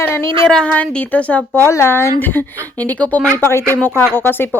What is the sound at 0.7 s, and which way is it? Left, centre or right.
Speech, left.